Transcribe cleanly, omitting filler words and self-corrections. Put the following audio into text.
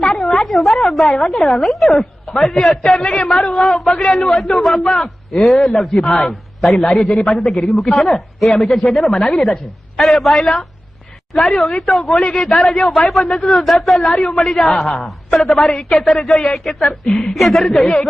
તારું વાજુ બરોબર વગડવા માંડ્યું. માસી, અત્યાર લગી મારું વાવ બગડેલું હતું બાપા. એ લવજીભાઈ, તારી લારી જેની પાસે તે ગીરવી મૂકી છે ને, એ અમીચંદ શેઠને મેં મનાવી લીધા છે. અરે ભાઈલા, લારીઓ ગઈ તો ગોળી ગઈ, તારા જેવો ભાઈ પણ નથી તો 10 10 લારીઓ મળી જાય. હા, હા, હા. પણ તમારે કેસર જોઈએ, કેસર, કેસર જોઈએ.